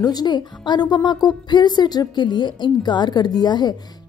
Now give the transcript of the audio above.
अनुज ने अनुपमा को फिर से ट्रिप के लिए इनकार कर दिया है।